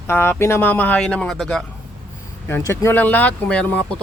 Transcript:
Pinamamahay ng mga daga. Yan, check nyo lang lahat kung mayroon mga putok.